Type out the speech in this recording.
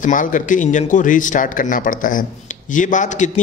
इस्तेमाल करके इंजन को रीस्टार्ट करना पड़ता है। ये बात कितनी